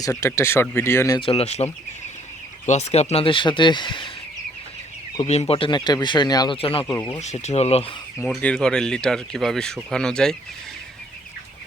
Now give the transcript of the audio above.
ছোট্ট একটা short video নিয়ে চলে আসলাম। তো আজকে আপনাদের সাথে খুব ইম্পর্টেন্ট একটা বিষয় নিয়ে আলোচনা করব, সেটি হলো মুরগির ঘরের লিটার কিভাবে শুকানো যায়।